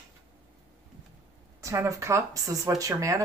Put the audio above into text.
Ten of Cups is what you're manifesting.